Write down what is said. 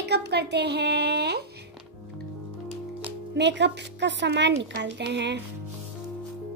Makeup करते हैं, makeup का सामान निकालते हैं।